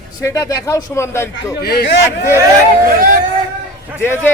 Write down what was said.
সেটা দেখাও সমান দায়িত্ব। আর যে যে